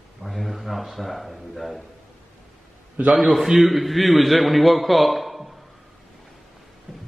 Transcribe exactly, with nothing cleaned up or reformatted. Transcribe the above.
Imagine looking out to that every day. Is that your view, view, is it, when you woke up?